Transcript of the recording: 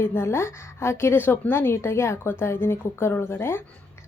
ಇದನ್ನೆಲ್ಲ ಆ ಕೀರೆ ಸೊಪ್ಪನ್ನ ನೀಟಾಗಿ ಹಾಕೋತಾ ಇದ್ದೀನಿ ಕುಕ್ಕರ್ ಒಳಗಡೆ.